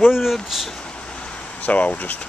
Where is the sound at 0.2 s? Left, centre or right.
Centre.